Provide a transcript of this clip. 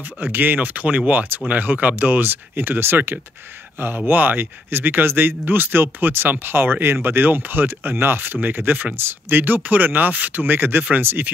A gain of 20 watts when I hook up those into the circuit. Why? Is because they do still put some power in, but they don't put enough to make a difference. They do put enough to make a difference if